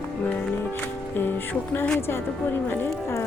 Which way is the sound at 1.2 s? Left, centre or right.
Left.